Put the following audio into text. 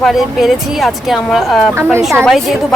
পেরেছি। আজকে আমরা মানে সবাই যেহেতু।